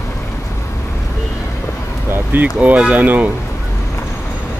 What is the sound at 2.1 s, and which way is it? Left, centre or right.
Speech, right.